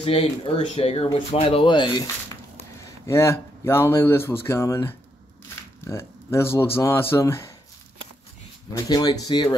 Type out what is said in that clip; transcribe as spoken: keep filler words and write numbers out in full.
Eight Earthshaker, which, by the way, yeah, y'all knew this was coming. Uh, this looks awesome. I can't wait to see it.